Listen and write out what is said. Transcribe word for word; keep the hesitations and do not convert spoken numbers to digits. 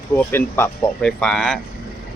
ตัวเป็นปรับเบาะไฟฟ้า